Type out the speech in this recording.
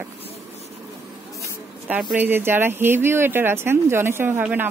তারপরে এই যে যারা হেভি ওয়েটার আছেন, যে অনেক সময় ভাবেন।